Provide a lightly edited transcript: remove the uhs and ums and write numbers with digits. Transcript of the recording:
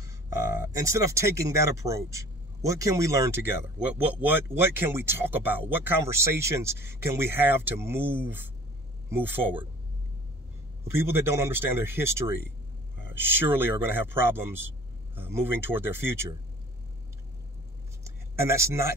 Instead of taking that approach, what can we learn together? What can we talk about? What conversations can we have to move forward? The people that don't understand their history surely are going to have problems moving toward their future. And that's not